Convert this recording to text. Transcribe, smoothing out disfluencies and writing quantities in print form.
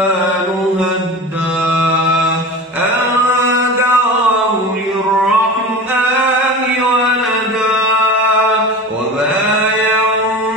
هدا أن دعوا للرحمن ولدا وما.